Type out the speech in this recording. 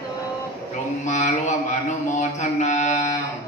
จงมาร่วมอนุโมทนา